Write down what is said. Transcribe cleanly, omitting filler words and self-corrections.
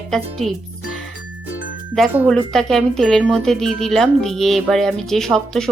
একটা টিপস। দেখো হলুদটাকে আমি তেলের মধ্যে দিয়ে দিলাম, দিয়ে এবারে আমি যে শক্ত